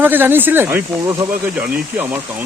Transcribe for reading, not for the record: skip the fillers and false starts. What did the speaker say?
জানিয়েছিলেন? আমি পৌরসভাকে জানিয়েছি, আমার।